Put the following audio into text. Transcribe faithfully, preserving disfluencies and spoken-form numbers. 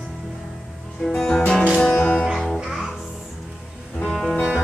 For us?